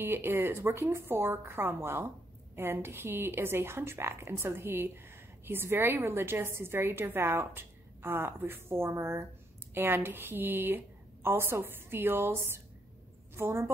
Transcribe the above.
He is working for Cromwell, and he is a hunchback. And so he's very religious, he's very devout, reformer, and he also feels vulnerable.